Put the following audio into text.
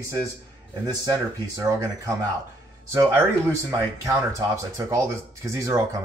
Pieces and this centerpiece are all going to come out. So I already loosened my countertops. I took all this because these are all coming.